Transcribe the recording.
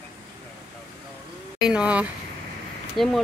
No yeej muaj.